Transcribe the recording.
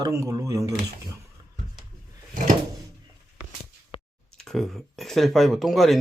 다른 걸로 연결해 줄게요. 그 엑셀5 똥가리.